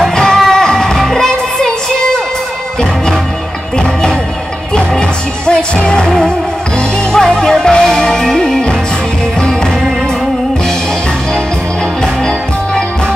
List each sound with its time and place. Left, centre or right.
0.0 s music: centre
5.5 s music: centre